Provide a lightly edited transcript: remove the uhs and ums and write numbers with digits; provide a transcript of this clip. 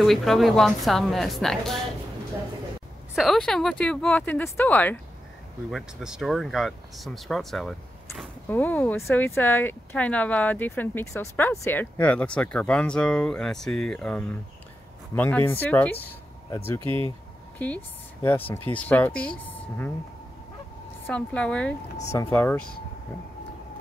We probably want some snack. So Ocean, what do you bought in the store? We went to the store and got some sprout salad. Oh, so it's a kind of a different mix of sprouts here. Yeah, it looks like garbanzo, and I see mung bean sprouts, adzuki. Peas. Yeah, some pea sprouts. Chickpeas. Mm-hmm. Sunflower. Sunflowers. Yeah.